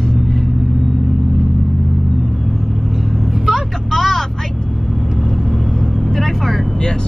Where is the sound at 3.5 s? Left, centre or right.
Centre.